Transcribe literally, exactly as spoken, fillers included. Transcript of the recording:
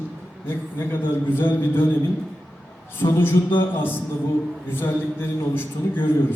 Ne, ne kadar güzel bir dönemin sonucunda aslında bu güzelliklerin oluştuğunu görüyoruz.